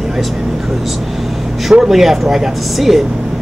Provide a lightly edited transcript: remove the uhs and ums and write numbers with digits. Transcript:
The Iceman, because shortly after I got to see it,